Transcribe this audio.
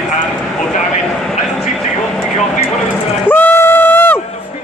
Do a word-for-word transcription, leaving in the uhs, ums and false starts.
An und damit einundsiebzig Runden Grand Prix von Österreich.